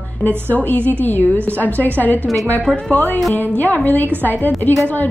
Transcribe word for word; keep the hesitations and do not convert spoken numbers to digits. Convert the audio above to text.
And it's so easy to use. So I'm so excited to make my portfolio. And yeah, I'm really excited. If you guys want to